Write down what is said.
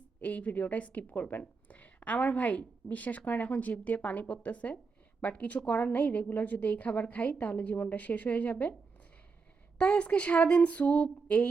এই ভিডিওটা স্কিপ করবেন। আমার ভাই বিশ্বাস করেন এখন জিভ দিয়ে পানি পড়তেছে, বাট কিছু করার নাই, রেগুলার যদি এই খাবার খাই তাহলে জীবনটা শেষ হয়ে যাবে। তাই আজকে সারাদিন স্যুপ এই।